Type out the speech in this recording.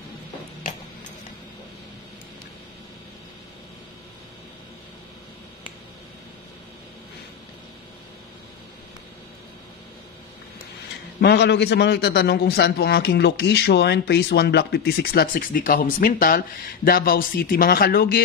Mga kalugit, sa mga nagtatanong kung saan po ang aking location, Phase 1, Block 56, Lot 6, Deca Homes, Mintal, Davao City. Mga kalugit.